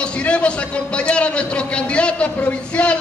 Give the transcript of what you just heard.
Iremos a acompañar a nuestros candidatos provinciales.